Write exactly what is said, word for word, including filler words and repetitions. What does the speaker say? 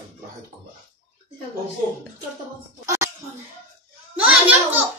براحتكم بقى. نوع.